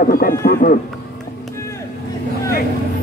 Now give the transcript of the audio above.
Lakukan Puput.